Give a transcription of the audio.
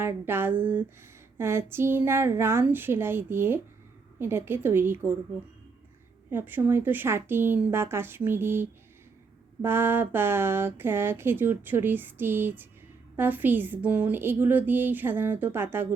আর ডাল চিন আর রান সেলাই দিয়ে এটাকে তৈরি করব। সবসময় তো শাটিন বা কাশ্মীরি বা খেজুর ছড়ি স্টিচ বা ফিসবোন এগুলো দিয়েই সাধারণত পাতাগুলো।